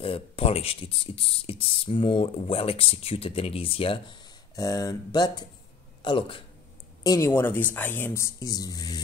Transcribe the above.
polished. It's more well executed than it is here. But look, any one of these IEMs is